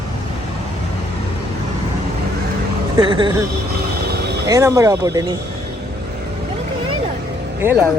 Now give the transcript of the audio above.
ஏ number போட்டு நீ? ஏழாவது.